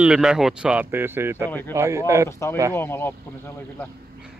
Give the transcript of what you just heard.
Villimehut saatiin siitä. Se oli kyllä, Ai kun autosta oli että. juoma loppu, niin se oli kyllä.